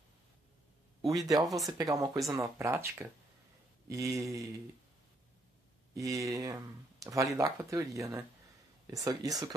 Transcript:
O ideal é você pegar uma coisa na prática e validar com a teoria, né? Isso que